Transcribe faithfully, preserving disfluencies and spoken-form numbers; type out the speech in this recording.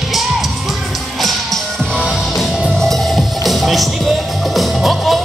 Myśliwy! O, o!